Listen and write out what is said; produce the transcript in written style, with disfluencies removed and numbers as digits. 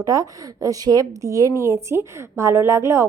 Shape দিয়ে নিয়েছি। ভালো লাগলে।